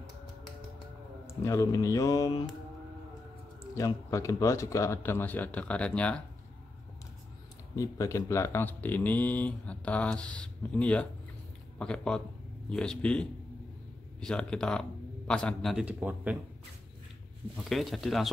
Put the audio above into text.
Ini aluminium. Yang bagian bawah juga ada, masih ada karetnya. Ini bagian belakang seperti ini, atas ini ya, pakai port USB, bisa kita pasang nanti di power bank. Oke, jadi langsung.